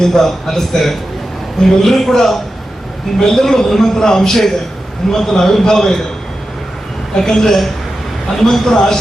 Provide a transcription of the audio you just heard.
ಹರಸ್ತೇವೆ. ನೀವೆಲ್ಲರೂ ಕೂಡ, ನಿಮ್ಮೆಲ್ಲರೂ ಹನುಮಂತನ ಅಂಶ ಇದೆ, ಹನುಮಂತನ ಆವಿರ್ಭಾವ ಇದೆ. ಯಾಕಂದ್ರೆ ಹನುಮಂತನ.